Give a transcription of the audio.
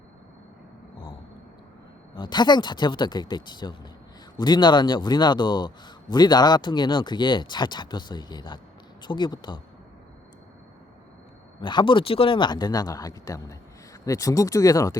태생 자체부터 굉장히 지저분해. 우리나라는, 우리나라 같은 경우에는 그게 잘 잡혔어, 이게 다 초기부터. 함부로 찍어내면 안 된다는 걸 알기 때문에. 근데 중국 쪽에서는 어떻게